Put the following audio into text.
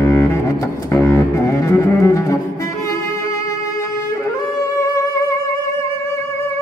(no speech)